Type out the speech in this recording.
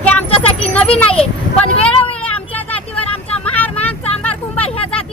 हे आमच्यासाठी नवीन नाहीये, पण वेळोवेळी आमच्या जातीवर, आमच्या महार, मांग, चांभार, कुंभार ह्या जाती.